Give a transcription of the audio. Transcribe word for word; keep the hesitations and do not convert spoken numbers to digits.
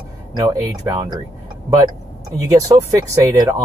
no age boundary. But you get so fixated on